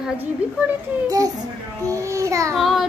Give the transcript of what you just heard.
जी भी खड़ी थी। हाँ।